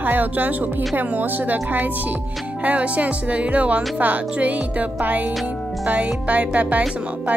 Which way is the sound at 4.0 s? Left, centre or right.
Centre.